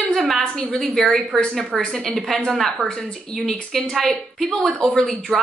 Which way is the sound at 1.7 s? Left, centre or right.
Centre.